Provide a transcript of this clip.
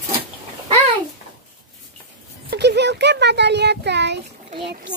Ai! Aqui veio quebrado ali atrás. Ali atrás.